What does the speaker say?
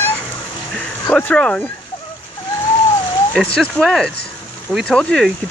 What's wrong? It's just wet. We told you you could.